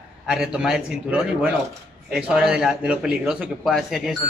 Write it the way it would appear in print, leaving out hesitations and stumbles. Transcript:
A retomar el cinturón y bueno, eso habla de lo peligroso que puede hacer Jason.